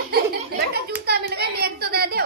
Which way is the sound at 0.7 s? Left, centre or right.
Right.